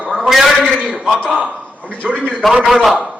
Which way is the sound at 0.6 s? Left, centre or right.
Right.